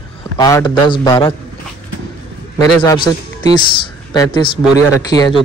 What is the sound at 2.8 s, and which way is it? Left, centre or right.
Speech, centre.